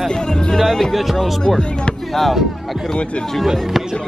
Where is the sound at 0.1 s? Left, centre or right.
Left.